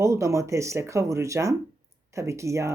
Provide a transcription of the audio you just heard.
Bol domatesle kavuracağım. Tabii ki yağ.